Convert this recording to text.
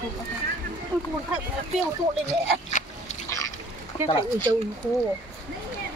Peu tu le le. Ke khai ui chau ko.